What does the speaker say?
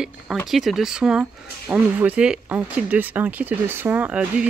Un kit de soins en nouveauté, un kit de soins du